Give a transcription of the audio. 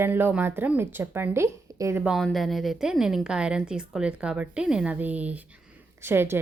ఐరన్లో మాత్రం మీరు చెప్పండి ఏది బాగుంది అనేది అయితే. నేను ఇంకా ఐరన్ తీసుకోలేదు కాబట్టి నేను అది షేర్.